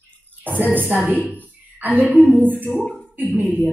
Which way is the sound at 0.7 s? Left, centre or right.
Right.